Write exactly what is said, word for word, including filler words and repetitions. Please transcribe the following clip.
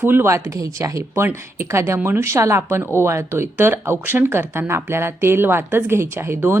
फुलवात घ्यायची आहे. पण एखाद्या मनुष्याला आपण ओवाळतोय तर औक्षण करताना आपल्याला तेलवातच घ्यायची आहे. दोन.